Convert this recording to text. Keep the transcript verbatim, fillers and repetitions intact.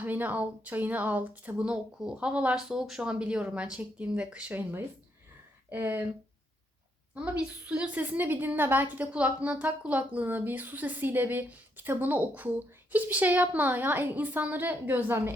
Kahveni al, çayını al, kitabını oku. Havalar soğuk şu an, biliyorum, ben çektiğimde kış ayındayız. Ee, ama bir suyun sesini bir dinle. Belki de kulaklığına tak kulaklığını, bir su sesiyle bir kitabını oku. Hiçbir şey yapma ya. İnsanları gözlemle.